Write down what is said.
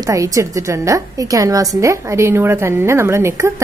തയ്ച്ചെടുത്തിട്ടുണ്ട്. ഈ ക്യാൻവാസിന്റെ അരികിലൂടെ തന്നെ നമ്മൾ നെക്ക്.